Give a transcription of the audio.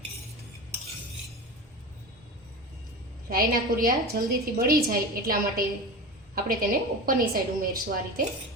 રાઈના કુરિયા જલ્દીથી બળી જાય એટલા માટે આપણે તેને ઉપરની સાઈડ ઉમેરશું આ રીતે.